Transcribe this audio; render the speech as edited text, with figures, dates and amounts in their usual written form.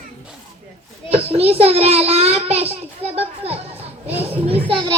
रेशमी सदऱ्याला प्लॅस्टिकचं बक्कल, रेशमी सदऱ्या.